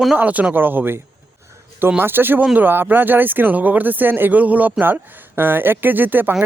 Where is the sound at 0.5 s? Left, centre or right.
Right.